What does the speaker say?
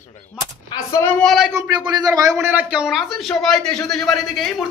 আসসালামু আলাইকুম প্রিয় কলিজার ভাই বোনেরা, কেমন আছেন সবাই? দেশ ও দেশের বাড়ি থেকে এই মুহূর্তে।